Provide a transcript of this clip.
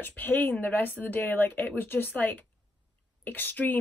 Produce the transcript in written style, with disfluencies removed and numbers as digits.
Pain the rest of the day. Like, it was just like extreme.